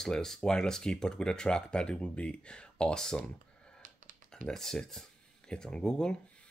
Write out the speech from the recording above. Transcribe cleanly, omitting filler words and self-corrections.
Wireless keyboard with a trackpad, it would be awesome. And that's it. Hit on Google.